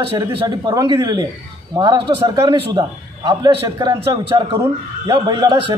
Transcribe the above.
शर्यतीसाठी परवानगी दिलेली आहे. महाराष्ट्र सरकारने सुद्धा आपल्या शेतकऱ्यांचा विचार करून या बैलगाडा शर्यत.